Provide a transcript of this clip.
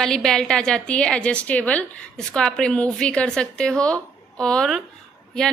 वाली बेल्ट आ जाती है एडजस्टेबल, जिसको आप रिमूव भी कर सकते हो और या।